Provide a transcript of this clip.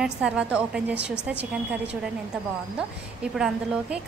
Minutes తర్వాత open చేసి చూస్తే చికెన్ కర్రీ చూడండి ఎంత బాగుందో. ఇప్పుడు అందులోకి